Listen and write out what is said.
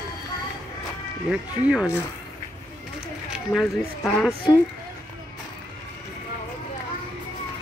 E aqui, olha, mais um espaço.